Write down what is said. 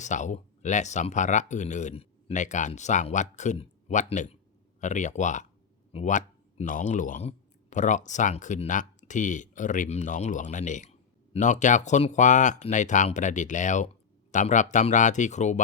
เสาและสัมภาระอื่นๆในการสร้างวัดขึ้นวัดหนึ่ง เรียกว่า วัดหนองหลวง เพราะสร้างขึ้นณที่ริมหนองหลวงนั่นเอง นอกจากค้นคว้าในทางประดิษฐ์แล้วตำรับตำราที่ครูบา